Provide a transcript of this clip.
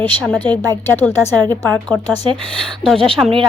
সামনে তো এই বাইকটা তুলতেছে আর কি, পার্ক করতেছে দরজার সামনেই।